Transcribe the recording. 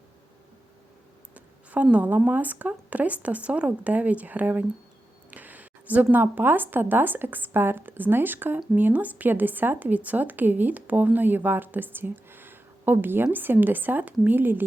Фанола маска 349 гривень. Зубна паста Das Expert, знижка мінус 50% від повної вартості. Об'єм 70 мл.